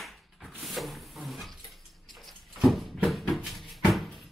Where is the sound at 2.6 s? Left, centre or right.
Centre.